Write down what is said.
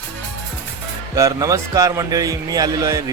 तर नमस्कार मंडळी, मी आलेलो आहे.